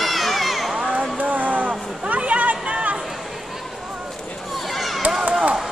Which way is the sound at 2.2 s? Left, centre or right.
Right.